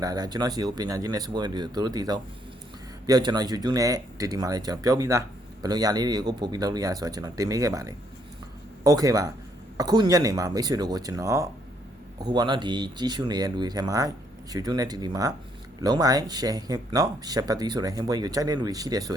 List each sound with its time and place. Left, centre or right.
0.0 s speech: centre